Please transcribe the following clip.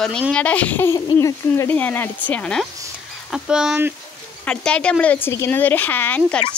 നിങ്ങൾക്കും കൂടി ഞാൻ അടിച്ചതാണ്. അപ്പം അടുത്തായിട്ട് നമ്മൾ വെച്ചിരിക്കുന്നത് ഒരു ഹാൻഡ്.